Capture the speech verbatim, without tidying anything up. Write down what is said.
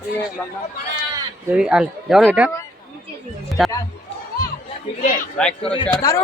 જોઈ હાલ જવાનું એટલે. લાઈક કરો, શેર.